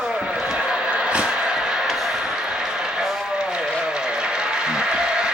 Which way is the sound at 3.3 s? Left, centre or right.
Centre.